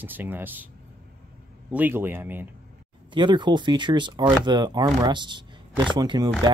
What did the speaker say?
Licensing this. Legally, I mean. The other cool features are the armrests. This one can move back.